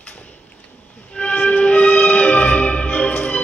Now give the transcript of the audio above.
(no speech)